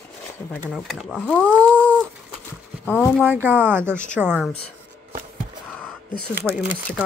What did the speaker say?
See if I can open it. Oh my God, there's charms. This is what you must have got.